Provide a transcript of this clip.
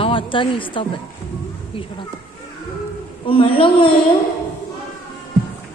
Aua tangi, stop it. Kua mailoga e au.